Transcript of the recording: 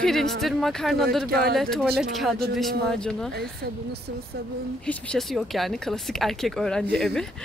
Pirinçtir, makarnadır böyle, tuvalet kağıdı, diş macunu. El sabunu, sıvı sabun. Hiçbir şeysi yok yani. Klasik erkek öğrenci evi.